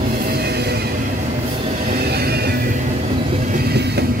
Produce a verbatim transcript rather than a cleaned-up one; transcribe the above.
(no speech)